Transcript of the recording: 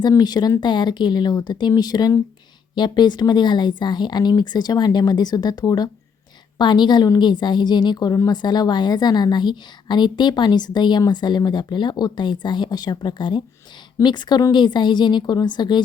मिश्रण तयार केलेलं होतं ते मिश्रण या पेस्टमध्ये घालायचं आहे आणि मिक्सरच्या भांड्यामध्ये सुद्धा थोडं पाणी घालून घ्यायचं आहे, जेणेकरून मसाला वाया जाणार नाही आणि ते पाणीसुद्धा या मसाल्यामध्ये आपल्याला ओतायचं आहे. अशा प्रकारे मिक्स करून घ्यायचं आहे, जेणेकरून सगळे.